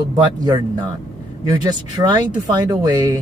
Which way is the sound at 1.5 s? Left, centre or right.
Centre.